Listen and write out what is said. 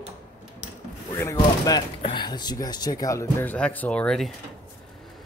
We're gonna go out back. Let you guys check out. Look, there's Axel already.